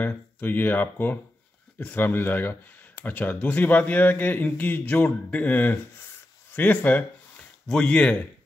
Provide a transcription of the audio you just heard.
तो ये आपको इस तरह मिल जाएगा। अच्छा, दूसरी बात यह है कि इनकी जो फेस है वो ये है।